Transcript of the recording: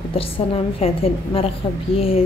Ku darsanaa, ma fahanteen? Maraqa biyaheeda.